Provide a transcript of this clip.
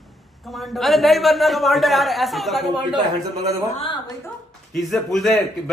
Commando. अरे नहीं बनना कमांडो यार, ऐसा होता कमांडो। कितना हैंडसम लग रहा है देखो। हाँ वही तो। किसी से पूछ दे।